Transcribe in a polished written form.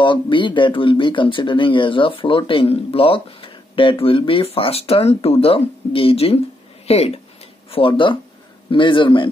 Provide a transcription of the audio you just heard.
Block B that will be considering as a floating block that will be fastened to the gauging head for the measurement.